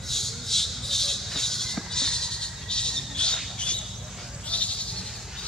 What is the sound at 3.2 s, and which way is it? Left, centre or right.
Squawk, left.